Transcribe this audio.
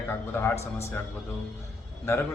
ಆಗ್ಬೋದು, ಹಾರ್ಟ್ ಸಮಸ್ಯೆ ಆಗ್ಬೋದು, ನರಗಳು.